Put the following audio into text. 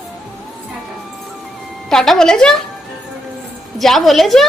Tata বলে যা, যা বলে যা।